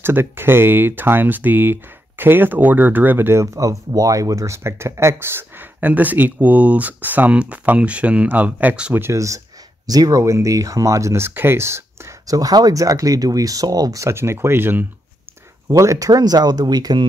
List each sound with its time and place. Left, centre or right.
0.0 s speech: right
3.5 s speech: right; by 8.9 s centre
9.1 s speech: right
12.3 s speech: right
14.0 s speech: right
15.7 s speech: right